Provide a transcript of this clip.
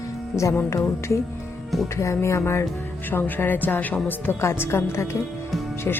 যেমনটা উঠি, উঠে আমি আমার সংসারে যা সমস্ত কাজকাম থাকে সে।